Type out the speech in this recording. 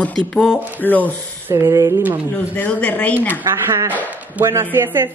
Tipo los... Se ve deli, mami. Los dedos de reina. Ajá. Bueno, así es.